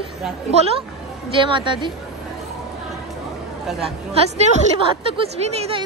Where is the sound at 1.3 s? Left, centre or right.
Centre.